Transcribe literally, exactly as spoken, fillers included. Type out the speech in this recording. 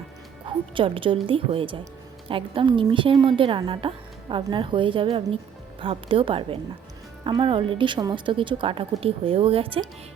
খুব চটজলদি হয়ে যায়, একদম নিমিষের মধ্যে রান্নাটা আপনার হয়ে যাবে, আপনি ভাবতেও পারবেন না। আমার অলরেডি সমস্ত কিছু কাটাকুটি হয়েও গেছে।